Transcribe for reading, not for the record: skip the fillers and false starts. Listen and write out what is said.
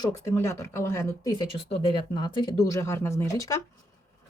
Стимулятор колагену 1119, дуже гарна знижечка.